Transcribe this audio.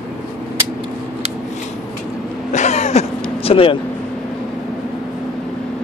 Saan na yun?